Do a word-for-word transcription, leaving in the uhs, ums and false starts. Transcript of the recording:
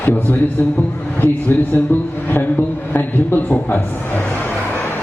He was very simple, he is very simple, humble and humble for us.